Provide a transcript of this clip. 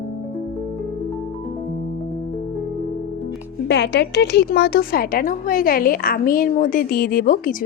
ব্যাটারটা ঠিকমতো ফেটানো হয়ে গেলে আমি এর মধ্যে দিয়ে দেব কিছু।